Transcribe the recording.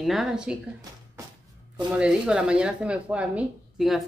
Y nada, chicas. Como le digo, la mañana se me fue a mí sin hacer.